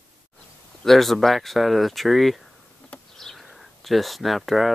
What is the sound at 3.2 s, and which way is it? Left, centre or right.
Bird, centre.